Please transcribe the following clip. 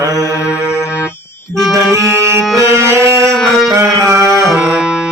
दिदली प्रेम कळा.